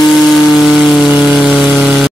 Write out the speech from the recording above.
(no speech)